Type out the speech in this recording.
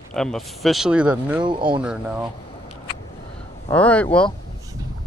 I'm officially the new owner now. All right, well,